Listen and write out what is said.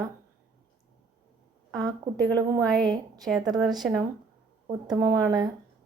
ആ കുട്ടികളുമായി ക്ഷേത്രദർശനം ഉത്തമമാണ്.